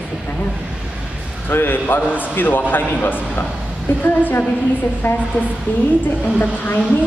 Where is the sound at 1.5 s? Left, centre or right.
Left.